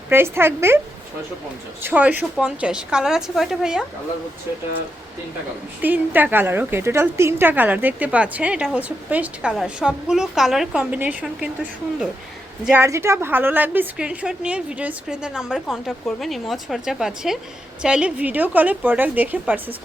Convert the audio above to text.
Price থাকবে 650। 650। Colour আছে কয়টা ভাইয়া? কালার হচ্ছে এটা তিনটা কালার। তিনটা colour, ওকে, টোটাল তিনটা কালার দেখতে পাচ্ছেন। এটা হচ্ছে পেস্ট কালার। সবগুলো কালার কম্বিনেশন কিন্তু সুন্দর। যার যেটা ভালো লাগবে স্ক্রিনশট নিয়ে ভিডিও স্ক্রিনের নাম্বারে কন্ট্যাক্ট করবেন। ইমো হোয়াটসঅ্যাপ আছে, চাইলে ভিডিও কলে প্রোডাক্ট দেখে পারচেস।